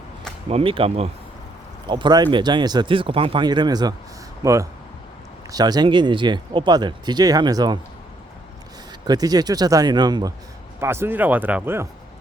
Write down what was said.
뭡니까, 뭐 오프라인 매장에서 디스코 팡팡 이러면서 뭐 잘생긴 이제 오빠들 DJ 하면서 그 DJ 쫓아다니는 뭐 빠순이라고 하더라고요.